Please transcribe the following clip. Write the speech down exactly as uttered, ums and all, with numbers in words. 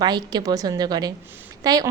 বাইককে পছন্দ করে। তাই।